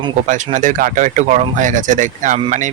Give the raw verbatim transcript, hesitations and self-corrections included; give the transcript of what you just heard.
গোপাল সোনাদের গাটাও একটু গরম হয়ে গেছে দেখ, মানে।